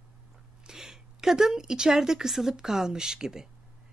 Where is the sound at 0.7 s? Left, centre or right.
Centre.